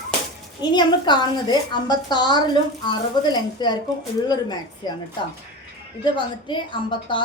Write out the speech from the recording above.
ഇനി നമ്മൾ കാണുന്നത് 56-ലും 60 ലെങ്ത്തുകാർക്കും ഉള്ളൊരു മാക്സിയാണ് കേട്ടോ. ഇത് വന്നിട്ട് 56.